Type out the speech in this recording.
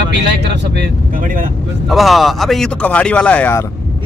पीला एक तरफ सफेद। कबाड़ी वाला। अब हाँ, अबे ये तो कबाड़ी वाला है यार।